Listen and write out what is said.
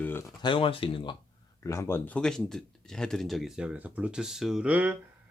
사용할 수 있는 거를 한번 소개해 드린 적이 있어요. 그래서 블루투스를